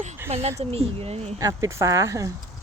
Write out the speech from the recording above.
มันน่าจะมีอีกอยู่นะนี่ อ่ะ ปิดฝา